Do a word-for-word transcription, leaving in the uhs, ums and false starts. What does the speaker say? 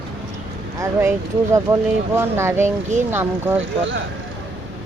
আৰু এইটো যাব লাগিব নাৰেংগী নামঘৰ পথ।